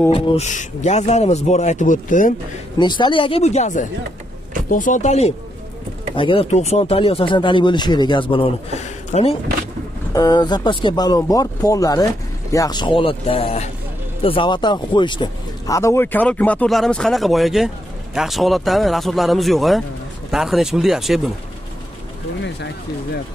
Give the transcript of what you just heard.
Xo'sh, gazlarimiz bor, aytib o'tdim. Nechtalik aka bu gazi? 90 talik. Agar 90 talik yo 80 talik bo'lishi kerak gaz baloni. Qani, запаска balon bor, pollari yaxshi holatda. Zavoddan qilib qo'yishdi. Ходовой коробка motorlarimiz qanaqa boy aka? Yaxshi holatdami? Расход larimiz yo'q, a? Narxi nechi pul deyapsiz buni? 4800 deyapti.